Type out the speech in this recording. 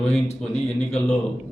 నిర్వహించుకొని ఎన్నికల్లో.